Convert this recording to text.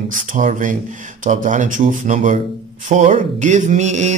Starving. طب تعال نشوف number 4. Give me.